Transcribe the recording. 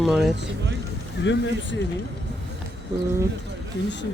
Bunlar hep. Biliyor musun hepsi yeni. Geniş.